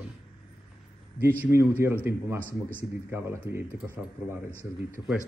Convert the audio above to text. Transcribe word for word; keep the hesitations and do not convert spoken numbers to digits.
dieci minuti era il tempo massimo che si dedicava alla cliente per far provare il servizio. Questo.